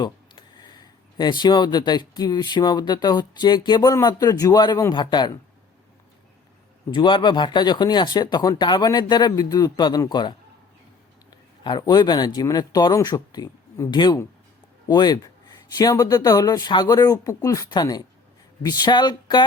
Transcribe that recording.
সীমাবদ্ধতা কি? সীমাবদ্ধতা হচ্ছে কেবলমাত্র জোয়ার এবং ভাটার, জোয়ার বা ভাটা যখনই আসে তখন টারবাইনের দ্বারা বিদ্যুৎ উৎপাদন করা। আর ওয়েভ এনার্জি মানে তরঙ্গ শক্তি, ঢেউ, ওয়েভ। সীমাবদ্ধতা হলো সাগরের উপকূল স্থানে বিশালকায়।